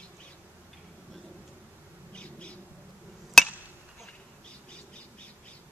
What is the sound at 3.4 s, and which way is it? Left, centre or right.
Hammer, centre.